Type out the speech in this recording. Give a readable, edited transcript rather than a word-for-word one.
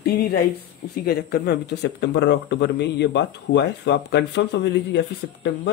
TV rights, उसी के चक्कर में अभी तो सितंबर और अक्टूबर में ये बात हुआ है। सो आप कंफर्म समझ लीजिए या फिर सितंबर।